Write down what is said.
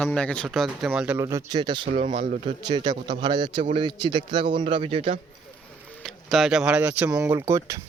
সামনে একে ছোটো হাতিতে মালটা লোড হচ্ছে, এটা 16-র মাল লোড হচ্ছে। এটা কোথাও ভাড়া যাচ্ছে বলে দিচ্ছি, দেখতে থাকো বন্ধুরা ভিডিওটা। তা এটা ভাড়া যাচ্ছে মঙ্গলকোট।